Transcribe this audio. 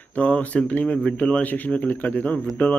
तो सिंपली मैं विड्रॉल वाले सेक्शन में क्लिक कर देता हूँ। विड्रॉल।